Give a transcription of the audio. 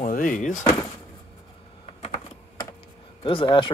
One of these. This is the Asher.